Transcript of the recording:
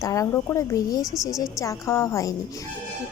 তাড়াহুড়ো করে বেরিয়ে এসেছি যে চা খাওয়া হয়নি।